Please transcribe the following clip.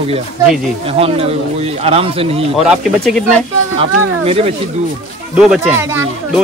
हो गया। जी जी। এখন वही आराम से नहीं। और आपके बच्चे कितने हैं? आप मेरे बच्चे दो। दो बच्चे हैं। दो।